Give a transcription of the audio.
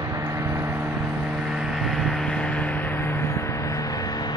(no speech)